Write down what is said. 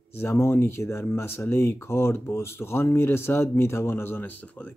زمانی که در مسئله کارد به استخوان می‌رسد می‌توان از آن استفاده کرد.